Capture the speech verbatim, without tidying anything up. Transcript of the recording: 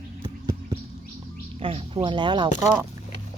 อ่ะพรวนแล้วเราก็